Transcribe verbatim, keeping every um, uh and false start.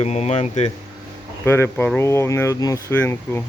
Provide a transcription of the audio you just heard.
Моменти перепаровував не одну свинку.